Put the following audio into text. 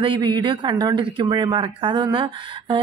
ഈ വീഡിയോ കണ്ടുകൊണ്ടിരിക്കുമ്പോഴേ മറക്കാതെ ഒന്ന്